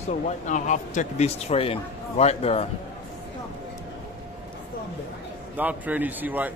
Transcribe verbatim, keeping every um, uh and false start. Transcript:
So right now I have to take this train right there. That train you see right.